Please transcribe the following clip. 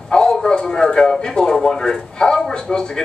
All across America, people are wondering how we're supposed to get